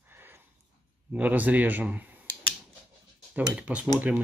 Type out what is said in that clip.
Разрежем. Давайте посмотрим.